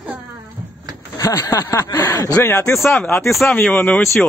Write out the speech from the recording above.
Женя, а ты сам его научил.